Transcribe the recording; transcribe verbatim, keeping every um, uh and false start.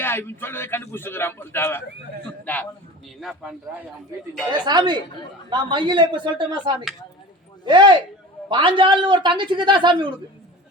இவன் சொல்றதை கண்டுபிடிச்சுக்கிறான் பொறுத்தாவ. டா, நீ என்ன பண்ற என் வீட்டுக்கு வர. ஏ சாமி, நான் மையில இப்ப சொல்லட்டுமா சாமி? ஏய், பாஞ்சால்னு ஒரு தங்கச்சிக்கு தான் சாமி உனக்கு.